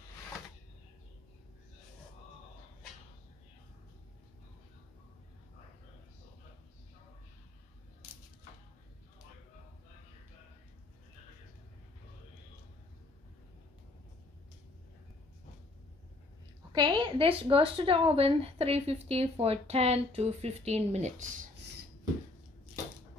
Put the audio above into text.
Okay, this goes to the oven 350 for 10 to 15 minutes.